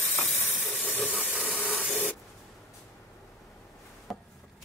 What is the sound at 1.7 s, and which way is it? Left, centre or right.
Spray, centre.